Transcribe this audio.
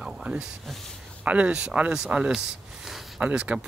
Alles, alles, alles, alles, alles kaputt.